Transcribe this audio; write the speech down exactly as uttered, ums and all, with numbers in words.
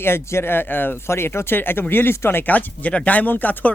Sorry, এটা হচ্ছে একদম রিয়েল স্টোনের কাজ, যেটা ডায়মন্ড কাথর।